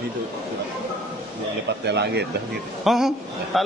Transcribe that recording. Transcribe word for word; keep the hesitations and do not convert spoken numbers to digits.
Boleh partai langit dah ni. Ha, tak.